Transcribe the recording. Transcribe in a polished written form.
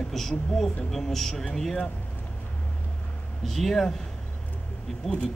Кажу, був, я думаю, що він є. Є і буде.